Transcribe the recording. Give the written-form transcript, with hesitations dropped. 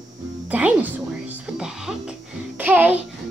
Dinosaurs? What the heck? Okay.